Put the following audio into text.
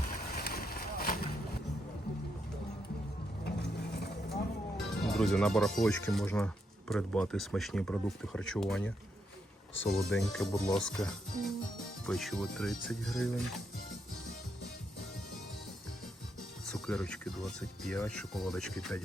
Друзі, на барахолочці можна придбати смачні продукти харчування. Солоденьке, будь ласка, печиво 30 гривень. Цукерочки 25, шоколадочки 5.